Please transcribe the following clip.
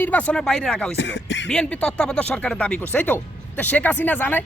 নির্বাচনের বাইরে রাখা হয়েছিল, বিএনপি তত্ত্বাবধায়ক সরকারের দাবি করছে, এই তো। শেখ হাসিনা জানে।